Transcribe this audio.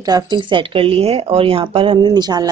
Drafting set कर ली है और यहाँ पर हमने निशान।